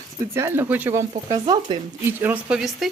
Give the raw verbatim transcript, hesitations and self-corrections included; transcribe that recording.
Спеціально хочу вам показати і розповісти.